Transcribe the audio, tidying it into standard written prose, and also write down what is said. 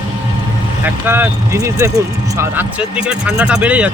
একটা জিনিস দেখুন, রাত্রের দিকে ঠান্ডাটা বেড়ে যাচ্ছে।